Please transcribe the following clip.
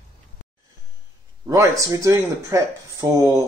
Right, so we're doing the prep for